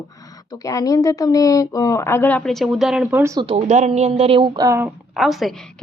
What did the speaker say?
તો કે આની અંદર તમને આગળ આપણે જે ઉદાહરણ ભણશું તો ઉદાહરણની અંદર એવું આવશે.